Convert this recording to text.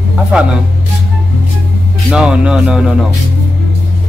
How far now? No, no, no, no, no.